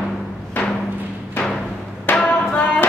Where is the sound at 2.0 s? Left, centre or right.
Left.